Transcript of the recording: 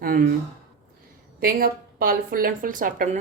தேங்காய் பால் full and full சாப்பிட்டோம்னா.